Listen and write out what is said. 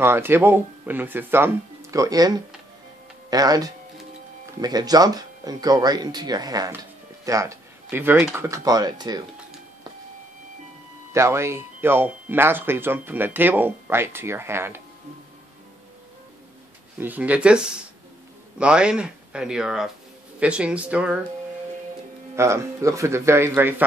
On a table, when with your thumb, go in and make a jump and go right into your hand. Like that. Be very quick about it too. That way, you'll magically jump from the table right to your hand. You can get this line at your fishing store. Look for the very, very